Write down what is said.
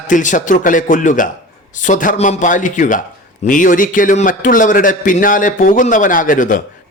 ശത്രുക്കളെ കൊല്ലുക, സ്വധർമ്മം പാലിക്കുക. നീ ഒരിക്കലും മറ്റുള്ളവരുടെ പിന്നാലെ പോകുന്നവനാകരുത്.